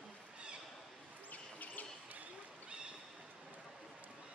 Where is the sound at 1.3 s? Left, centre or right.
Left.